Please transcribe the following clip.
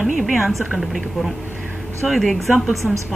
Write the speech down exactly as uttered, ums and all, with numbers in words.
பண்ணி எப்படி ஆன்சர் கண்டுபிடிக்க போகிறோம். ஸோ இது எக்ஸாம்பிள் சம்ஸ்.